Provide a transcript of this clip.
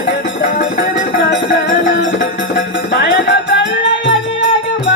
ಬಾಯಗ ಬೆಳ್ಳ ಎದೆಯಾಗ.